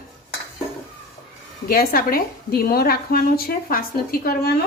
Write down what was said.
Gas આપણે ધીમો રાખવાનો છે, ફાસ્ટ નથી કરવાનો.